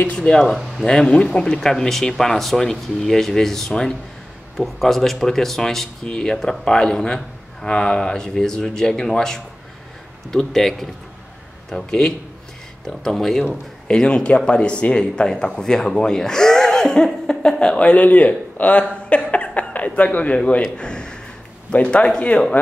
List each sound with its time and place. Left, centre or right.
0.1 s speech: centre
6.3 s speech: centre
6.6 s speech: centre
13.8 s a man's voice: centre